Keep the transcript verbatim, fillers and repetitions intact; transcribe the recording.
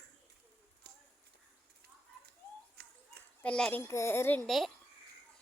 അപ്പം എല്ലാവരും കേറുണ്ട്.